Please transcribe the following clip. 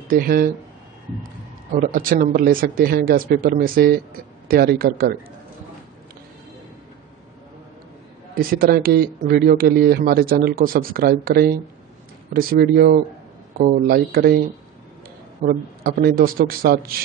सकते हैं और अच्छे नंबर ले सकते हैं गैस पेपर में से तैयारी कर कर। इसी तरह की वीडियो के लिए हमारे चैनल को सब्सक्राइब करें और इस वीडियो को लाइक करें और अपने दोस्तों के साथ।